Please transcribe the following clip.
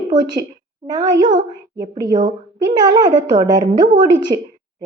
போச்சு. நாயும் எப்படியோ பின்னால் அதை தொடர்ந்து ஓடிச்சு.